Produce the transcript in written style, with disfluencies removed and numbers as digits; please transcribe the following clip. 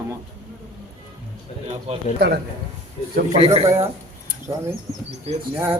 చెప్పండి స్వామి.